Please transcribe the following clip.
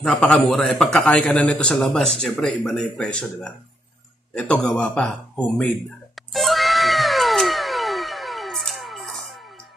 Napakamura. Eh, pagkakain ka na nito sa labas, siyempre iba na yung presyo, di ba? Ito gawa pa, homemade.